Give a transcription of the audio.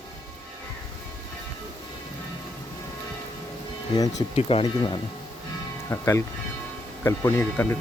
ഞാൻ ചുറ്റി കാണിക്കുന്നതാണ്. ആ കൽപ്പണിയൊക്കെ കണ്ടിട്ട്.